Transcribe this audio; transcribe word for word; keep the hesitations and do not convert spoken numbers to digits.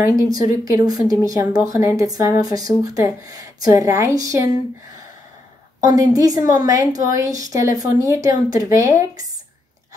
Freundin zurückgerufen, die mich am Wochenende zweimal versuchte zu erreichen. Und in diesem Moment, wo ich telefonierte unterwegs,